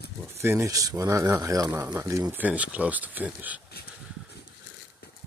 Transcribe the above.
Well, finished. Well, not hell no, not even finished, close to finished.